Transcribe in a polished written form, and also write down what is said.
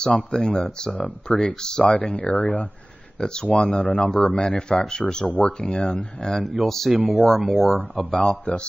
Something that's a pretty exciting area. It's one that a number of manufacturers are working in, and you'll see more and more about this.